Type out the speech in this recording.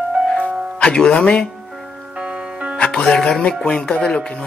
Ayúdame a poder darme cuenta de lo que no